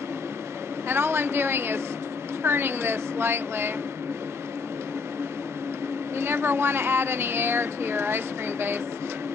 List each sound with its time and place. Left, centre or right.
0.8 s a woman's voice: right
6.1 s speech: right